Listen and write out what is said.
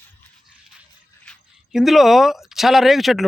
ఇందులో చాలా రేగు చెట్లు.